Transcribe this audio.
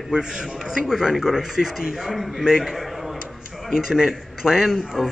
I think we've only got a 50 meg internet plan of